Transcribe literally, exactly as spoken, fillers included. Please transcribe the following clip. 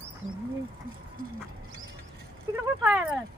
तिकडे कुठं पाहायला?